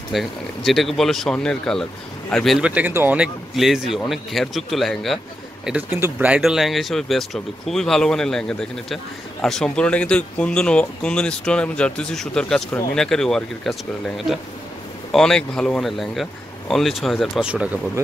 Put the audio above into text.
দেখেন, যেটাকে বলে স্বর্ণের কালার। আর ভেলভেটটা কিন্তু অনেক গ্লেজি, অনেক ঘেরযুক্ত লেহেঙ্গা। এটা কিন্তু ব্রাইডাল লেহেঙ্গা হিসেবে বেস্ট হবে, খুবই ভালো মানের লেহেঙ্গা দেখেন এটা। আর সম্পূর্ণটা কিন্তু কুন্দন স্টোন এবং জারদৌসি সুতার কাজ করে, মিনাকারি ওয়ার্কের কাজ করে লেহেঙ্গাটা। অনেক ভালো মানের লেহেঙ্গা, অনলি 6500 টাকা পড়বে।